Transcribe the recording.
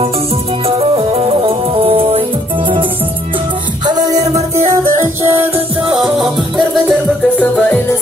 Hadal yar martii aad sheegato, darba darba kastaba.